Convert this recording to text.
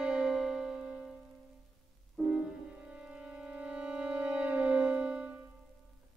(no speech)